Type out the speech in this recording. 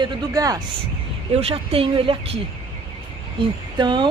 Do gás. Eu já tenho ele aqui. Então,